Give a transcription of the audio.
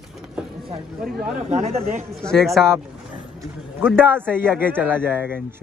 शेख साहब गुड्डा सही आगे चला जाएगा इंशाअल्लाह।